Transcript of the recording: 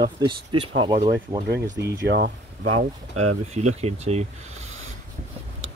This part, by the way, if you're wondering, is the EGR valve. If you look into